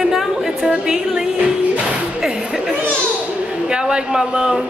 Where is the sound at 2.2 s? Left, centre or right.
Centre.